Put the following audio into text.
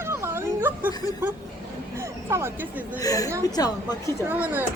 많은 거. 차 막힐 수 있으니까요. 그쵸? 막히죠? 그러면은.